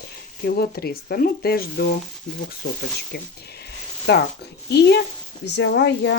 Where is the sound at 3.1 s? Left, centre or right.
Left.